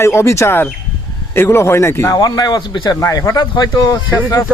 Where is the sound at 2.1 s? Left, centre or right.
Left.